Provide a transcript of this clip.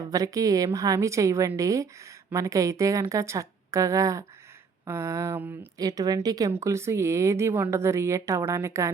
ఎవ్వరికీ ఏం హామీ చేయవండి. మనకైతే కనుక చక్కగా ఎటువంటి కెమికల్స్ ఏది ఉండదు రియాక్ట్ అవ్వడానికి కానీ.